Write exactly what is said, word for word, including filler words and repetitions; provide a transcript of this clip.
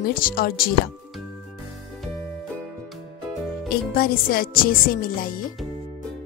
मिर्च और जीरा। एक बार इसे अच्छे से मिलाइए।